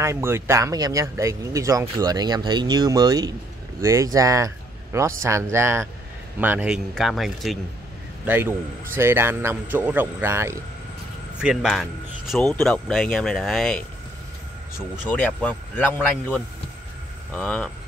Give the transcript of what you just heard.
218 anh em nhé. Đây những cái gioăng cửa này anh em thấy như mới, ghế da, lót sàn da, màn hình cam hành trình đầy đủ, sedan 5 chỗ rộng rãi, phiên bản số tự động đây anh em này đấy. Số đẹp không? Long lanh luôn. Đó.